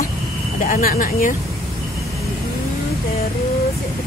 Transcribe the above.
Ada anak-anaknya. Terus.